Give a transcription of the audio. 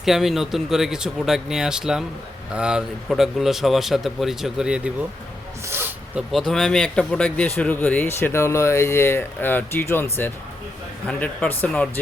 আজকে আমি নতুন করে কিছু প্রোডাক্ট নিয়ে আসলাম, আর প্রোডাক্টগুলো সবার সাথে পরিচয় করিয়ে দিব। তো প্রথমে আমি একটা প্রোডাক্ট দিয়ে শুরু করি, সেটা হলো এই যে টিউটনসের 100% অরিজিনাল।